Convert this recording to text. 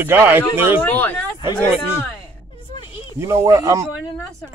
Guy. There is. I just want to eat. I just want to eat. You know what? Are you joining us or